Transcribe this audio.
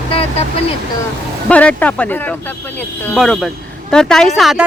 तळता पण येतं. भरडता पण येतं. भरडता पण येतं. बरोबर. तर ताई, साधा.